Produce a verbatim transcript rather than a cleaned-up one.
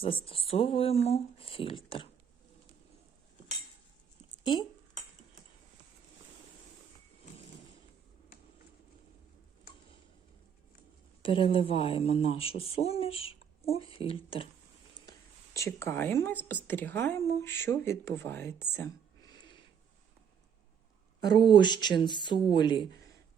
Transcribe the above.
Застосовуємо фільтр. І переливаємо нашу суміш у фільтр. Чекаємо і спостерігаємо, що відбувається. Розчин солі.